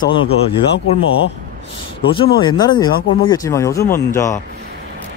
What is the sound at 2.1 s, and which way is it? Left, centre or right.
Speech, centre.